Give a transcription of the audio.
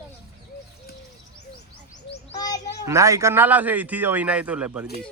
ના, એક ના લાવશે, અહીંથી જ હવે એના એ તો લે ભરી દઈશ.